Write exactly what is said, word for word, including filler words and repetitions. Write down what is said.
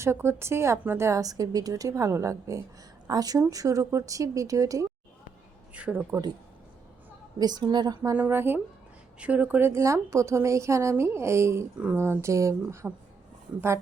আশা করছি আপনাদের আজকের ভিডিওটি ভালো লাগবে। আসুন শুরু করছি ভিডিওটি। শুরু করি। বিসমিল্লাহির রহমানির রহিম। শুরু করে দিলাম। প্রথমে এখানে আমি এই যে।